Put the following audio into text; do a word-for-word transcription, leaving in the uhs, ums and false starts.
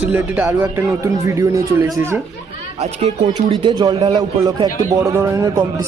Related আরও একটা নতুন ভিডিও নিয়ে চলে এসেছি। আজকে কচুরিতে জল ঢালা উপলক্ষে একটি বড় ধরনের কম্পিটিশন।